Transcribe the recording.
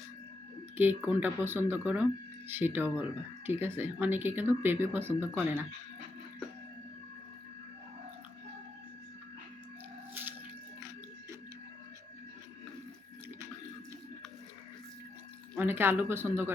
কে কোনটা পছন্দ করো সেটাও বলবা, ঠিক আছে? অনেকে কিন্তু পেঁপে পছন্দ করে না। অনেকে আলু পছন্দ করে।